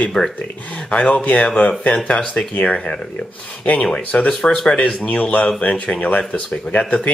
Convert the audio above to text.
Birthday. I hope you have a fantastic year ahead of you. Anyway, so this first spread is new love entering your life this week. We got the Three